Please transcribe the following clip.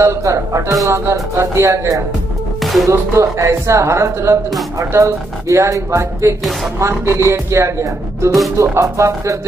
बदलकर अटल नगर कर दिया गया। तो दोस्तों ऐसा भारत रत्न अटल बिहारी वाजपेयी के सम्मान के लिए किया गया। तो दोस्तों अब बात करते।